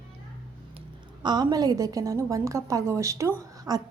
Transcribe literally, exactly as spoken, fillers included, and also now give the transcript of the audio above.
ಆಮೇಲೆ ಇದಕ್ಕೆ ನಾನು ಒಂದು ಕಪ್ ಆಗುವಷ್ಟು ಅಕ್ಕಿ.